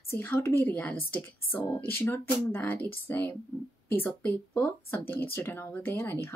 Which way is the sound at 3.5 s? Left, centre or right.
Left.